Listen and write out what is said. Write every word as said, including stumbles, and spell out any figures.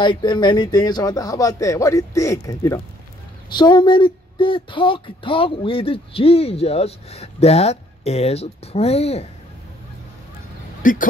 Like that, many things. How about that? What do you think? You know, so many they talk, talk with Jesus. That is prayer. Because